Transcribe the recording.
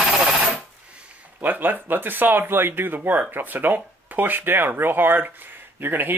Let the saw blade do the work. So don't push down real hard. You're going to heat